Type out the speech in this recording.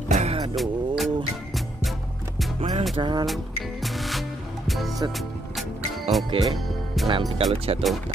Aduh, mancal. Set. Oke, nanti kalau jatuh.